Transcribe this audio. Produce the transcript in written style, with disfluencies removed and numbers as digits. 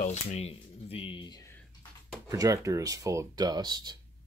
Tells me the projector is full of dust.